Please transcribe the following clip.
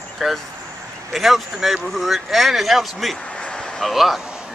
Because it helps the neighborhood and it helps me a lot.